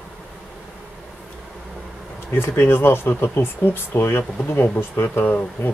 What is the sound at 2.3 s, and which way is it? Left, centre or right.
Speech, left.